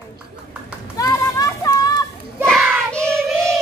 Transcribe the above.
Karangasem. Jadi.